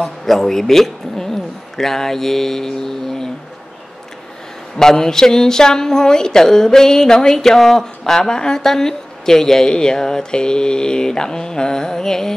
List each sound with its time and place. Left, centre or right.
0.0 s speech: centre
4.7 s speech: centre